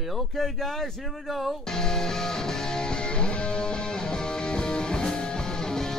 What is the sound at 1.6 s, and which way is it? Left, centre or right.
Music, centre.